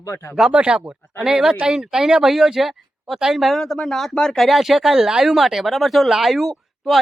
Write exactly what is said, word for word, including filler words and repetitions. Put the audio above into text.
ગબ્બર ઠાકોર. અને એવા ત્રણ ત્રણે ભાઈઓ છે, તો ત્રણ ભાઈઓને તમે નાચ બહાર કર્યા છે કાંઈ લાઈવ માટે, બરાબર છે? લાઈવ તો.